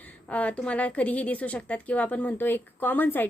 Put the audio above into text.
तुम्हाला कधीही दिसू शकतात किंवा आपण म्हणतो एक कॉमन साईट.